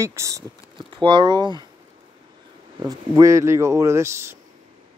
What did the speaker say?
The poireau. I've weirdly got all of this.